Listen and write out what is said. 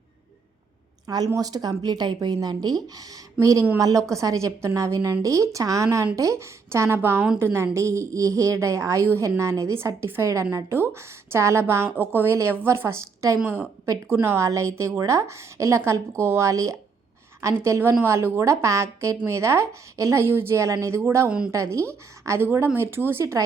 Almost complete అయిపోయిందండి. మీరు మళ్ళీ ఒక్కసారి చెప్తున్నా వినండి. చాలా అంటే చాలా బాగుంటుందండి ఈ హెయిర్ డై ఆయు హెన్నా అనేది సర్టిఫైడ్ అన్నట్టు చాలా ఒకవేళ ఎవరు ఫస్ట్ టైం పెట్టుకున్న వాళ్ళైతే కూడా ఎలా కలుపుకోవాలి అని తెలియని వాళ్ళు కూడా ప్యాకెట్ మీద ఎలా యూజ్ చేయాలనేది కూడా ఉంటుంది. అది కూడా మీరు చూసి ట్రై.